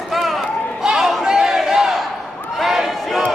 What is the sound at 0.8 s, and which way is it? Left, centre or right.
Chatter, centre.